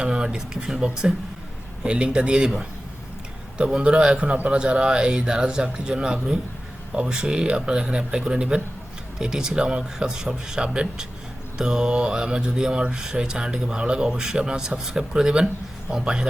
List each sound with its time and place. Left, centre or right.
0.0 s mantra: centre
3.7 s a man's voice: centre
4.4 s mantra: right